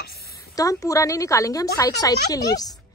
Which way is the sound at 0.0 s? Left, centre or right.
Left.